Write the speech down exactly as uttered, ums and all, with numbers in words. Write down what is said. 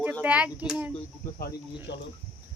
Bag কিনে দুটো শাড়ি নিয়ে চলো।